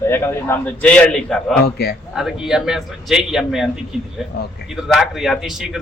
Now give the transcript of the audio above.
ಯಾಕಂದ್ರೆ ಇದು ನಮ್ದು ಜೈ ಹಳ್ಳಿಕಾರ್. ಅದಕ್ಕೆ ಈ ಎಮ್ಮೆ ಹೆಸರು ಜೈ ಎಮ್ಮೆ ಅಂತ ಇಕ್ಕಿದೀವಿ. ಇದ್ರದ್ದು ಹಾಕ್ರಿ ಅತಿ ಶೀಘ್ರ.